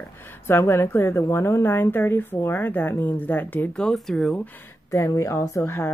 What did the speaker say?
So I'm going to clear the 109.34. That means that did go through. Then we also have